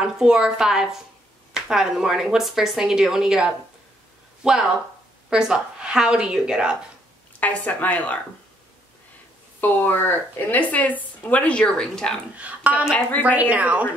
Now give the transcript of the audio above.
4 or 5 in the morning. What's the first thing you do when you get up? Well, first of all, how do you get up? I set my alarm for, and this is, what is your ringtone? So right now.